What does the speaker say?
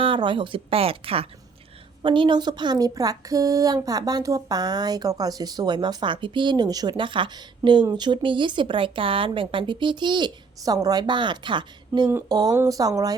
2568 ค่ะ วันนี้น้องสุภามีพระเครื่องพระบ้านทั่วไปเก่าๆสวยๆมาฝากพี่ๆ1ชุดนะคะ 1 ชุดมี 20 รายการแบ่งปันพี่ๆที่ 200 บาทค่ะ 1 องค์ 200